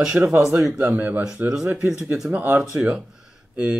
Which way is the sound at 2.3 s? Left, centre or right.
Right.